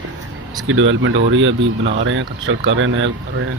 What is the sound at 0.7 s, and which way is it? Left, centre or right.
Speech, right.